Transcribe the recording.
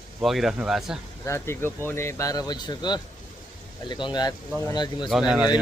बगिराख्नु भएको छ। रातिको 11:45 बजिसक्यो। अहिले गङ्गा नदीमा।